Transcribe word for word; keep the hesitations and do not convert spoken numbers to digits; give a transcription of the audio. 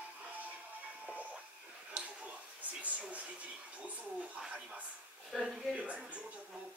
男は制止を振り切り逃走を図ります。別の乗客も。